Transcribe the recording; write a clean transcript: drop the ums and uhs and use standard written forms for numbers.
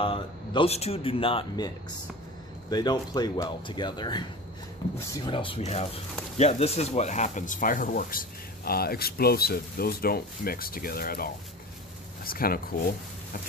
Those two do not mix. They don't play well together. Let's see what else we have. Yeah, this is what happens. Fireworks, explosive. Those don't mix together at all. That's kind of cool.